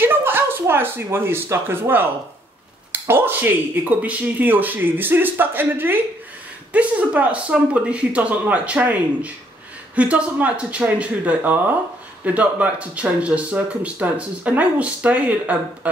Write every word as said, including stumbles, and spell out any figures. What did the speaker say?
You know what else why I see where he's stuck as well? Or she. It could be she, he or she. You see this stuck energy? This is about somebody who doesn't like change. Who doesn't like to change who they are. They don't like to change their circumstances. And they will stay in a,